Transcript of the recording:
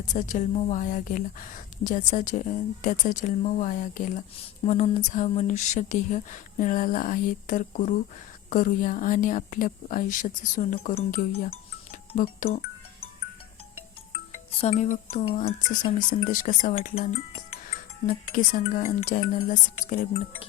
त्याचा जन्म वाया गेला, त्याचा जन्म वाया गेला. म्हणूनच हा मनुष्य देह मिळाला आहे तर करूया आणि आपल्या आयुष्याचं सोनं करून घेऊया. भक्तो, स्वामी भक्तो, आजचा स्वामी संदेश कसा वाटला नक्की सांगा आणि चॅनलला सबस्क्राईब नक्की.